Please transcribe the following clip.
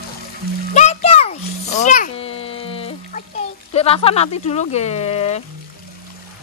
Oke. Oke. Dek Rafa nanti dulu nggih.